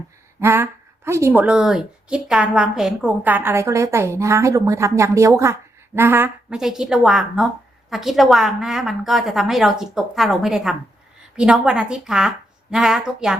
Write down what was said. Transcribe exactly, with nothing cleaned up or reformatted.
นะคะไพ่ดีหมดเลย คิดการวางแผนโครงการอะไรก็แล้วแต่นะคะ ให้ลงมือทำอย่างเดียวค่ะนะคะ ไม่ใช่คิดระวางเนาะถ้าคิดระวางนะมันก็จะทำให้เราจิตตกถ้าเราไม่ได้ทำ พี่น้องวันอาทิตย์คะนะคะ ทุกอย่าง